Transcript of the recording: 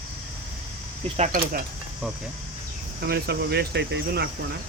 ಇಷ್ಟು ಹಾಕೋದು ಸರ್. ಆಮೇಲೆ ಸ್ವಲ್ಪ ವೇಸ್ಟ್ ಐತೆ, ಇದನ್ನು ಹಾಕೋಣ.